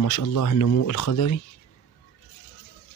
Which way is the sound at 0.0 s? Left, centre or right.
Left.